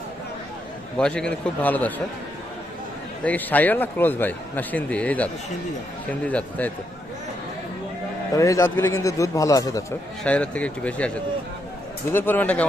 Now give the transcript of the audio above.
বয়সে কিন্তু খুব ভালো দর্শক। দেখি সাইওয়াল না ক্রোজ ভাই, না সিন্ধি? এই জাত সিন্ধি জাত, তাই তো। তবে এই জাতগুলি কিন্তু দুধ ভালো আসে দর্শক, সাইওয়ালের থেকে একটু বেশি আসে দুধ। দুধের পরিমাণটা কেমন?